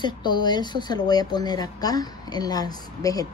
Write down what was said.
Todo eso se lo voy a poner acá en las vegetales.